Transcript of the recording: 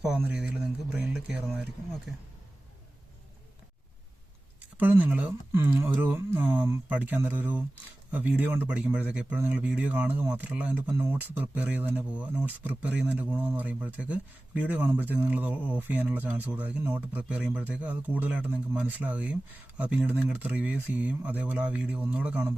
ആവുന്ന രീതിയിൽ നിങ്ങൾക്ക് ബ്രെയിനിൽ കയറുന്നതായിരിക്കും. ഓക്കെ, എപ്പോഴും നിങ്ങൾ ഒരു പഠിക്കാൻ നേരം ഒരു വീഡിയോ കൊണ്ട് പഠിക്കുമ്പോഴത്തേക്ക് എപ്പോഴും നിങ്ങൾ വീഡിയോ കാണുക മാത്രമല്ല, അതിന്റെ ഒപ്പം നോട്ട്സ് പ്രിപ്പയർ ചെയ്ത് തന്നെ പോവുക. നോട്ട്സ് പ്രിപ്പയർ ചെയ്യുന്നതിന്റെ ഗുണമെന്ന് പറയുമ്പോഴത്തേക്ക് വീഡിയോ കാണുമ്പോഴത്തേക്ക് നിങ്ങളത് ഓഫ് ചെയ്യാനുള്ള ചാൻസ് കൂടുതലായിരിക്കും. Not prepare ചെയ്യുമ്പോഴത്തേക്ക് അത് കൂടുതലായിട്ട് നിങ്ങൾക്ക് മനസ്സിലാകുകയും അത് പിന്നീട് നിങ്ങളടുത്ത് റിവൈസ് ചെയ്യുകയും അതേപോലെ ആ വീഡിയോ ഒന്നുകൂടെ കാണുമ്പോൾ.